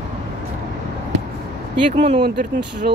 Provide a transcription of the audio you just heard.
2014 жыл.